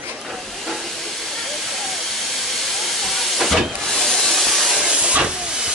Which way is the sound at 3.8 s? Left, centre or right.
Centre.